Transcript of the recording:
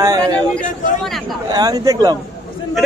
আমি দেখলাম।